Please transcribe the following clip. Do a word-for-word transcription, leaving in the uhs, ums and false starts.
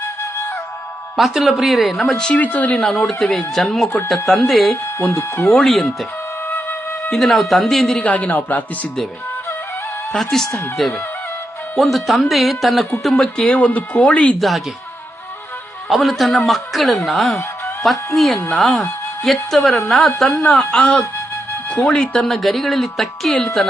ಮಾತ್ರ ಪ್ರಿಯರೇ, ನಮ್ಮ ಜೀವಿತದಲ್ಲಿ ನಾವು ನೋಡುತ್ತೇವೆ, ಜನ್ಮ ಕೊಟ್ಟ ತಂದೆ ಒಂದು ಕೋಳಿಯಂತೆ. ಇಂದು ನಾವು ತಂದೆಯಂದಿರಿಗಾಗಿ ನಾವು ಪ್ರಾರ್ಥಿಸಿದ್ದೇವೆ, ಪ್ರಾರ್ಥಿಸ್ತಾ ಇದ್ದೇವೆ. ಒಂದು ತಂದೆ ತನ್ನ ಕುಟುಂಬಕ್ಕೆ ಒಂದು ಕೋಳಿ ಇದ್ದ ಹಾಗೆ. ಅವನು ತನ್ನ ಮಕ್ಕಳನ್ನ, ಪತ್ನಿಯನ್ನ, ಎತ್ತವರನ್ನ ತನ್ನ ಆ ಕೋಳಿ ತನ್ನ ಗರಿಗಳಲ್ಲಿ ತಕ್ಕೆಯಲ್ಲಿ ತನ್ನ.